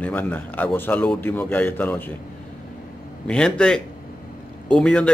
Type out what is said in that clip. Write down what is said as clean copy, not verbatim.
No hay más nada. A gozar lo último que hay esta noche. Mi gente, un millón de